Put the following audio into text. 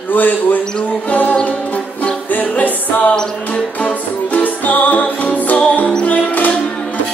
Luego, en lugar de rezarle por su descanso, un requiem.